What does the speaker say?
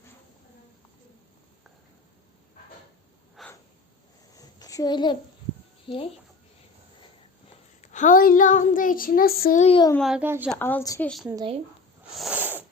Şöyle bir şey. Hala da içine sığıyorum arkadaşlar. 6 yaşındayım.